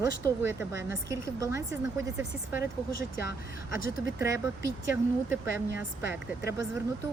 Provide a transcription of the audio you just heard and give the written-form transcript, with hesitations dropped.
Влаштовує тебе, наскільки в балансі знаходяться всі сфери твого життя, адже тобі треба підтягнути певні аспекти, треба звернути.